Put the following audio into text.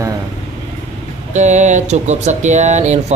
Oke, cukup sekian info.